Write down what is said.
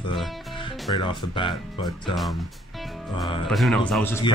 the bat, but who knows? I was just